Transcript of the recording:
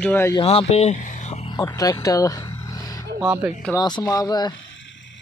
जो है यहाँ पे, और ट्रैक्टर वहाँ पे क्रॉस मार रहा है।